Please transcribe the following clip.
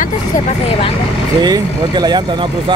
Antes se pasa llevando. Sí, porque la llanta no ha cruzado.